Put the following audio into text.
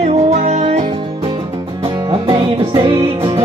Why I made mistakes.